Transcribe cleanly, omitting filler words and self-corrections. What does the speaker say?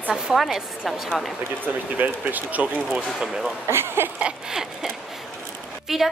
Da vorne ist es, glaube ich, H&M. Da gibt es nämlich die weltbesten Jogginghosen für Männer. Wieder.